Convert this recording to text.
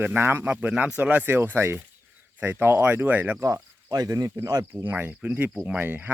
ดน้ำโซลาร์เซลล์ใส่ตออ้อยด้วย แล้วก็อ้อยตัวนี้เป็นอ้อยปลูกใหม่ พื้นที่ปลูกใหม่